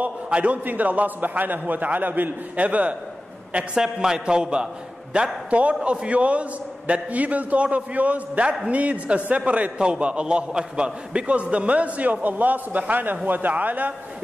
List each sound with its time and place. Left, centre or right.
0.0 s a man's voice: right
3.8 s a man's voice: centre; by 13.9 s right